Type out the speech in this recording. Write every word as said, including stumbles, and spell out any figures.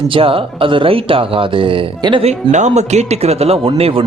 செஞ்சா அது ரைட் ஆகாது. எனவே நாம கேட்டுக்கிறதெல்லாம் ஒன்னே ஒண்ணு.